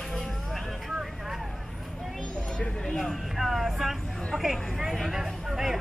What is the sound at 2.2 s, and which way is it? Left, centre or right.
Music, left.